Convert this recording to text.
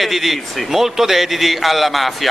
Dediti, molto dediti alla mafia.